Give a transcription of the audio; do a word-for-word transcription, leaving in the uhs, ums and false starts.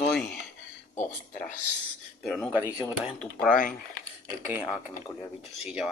Estoy. Ostras. Pero nunca dije que estás en tu prime. ¿El qué? Ah, que me colió el bicho. Sí, ya va.